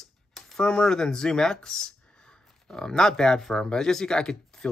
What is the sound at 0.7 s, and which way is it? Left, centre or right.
Speech, centre.